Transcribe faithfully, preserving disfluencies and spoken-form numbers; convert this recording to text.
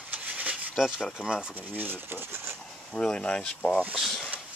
That's gotta come out if we're gonna use it, but really nice box.